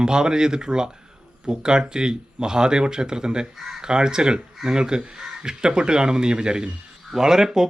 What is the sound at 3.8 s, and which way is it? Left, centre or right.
A man's voice, right.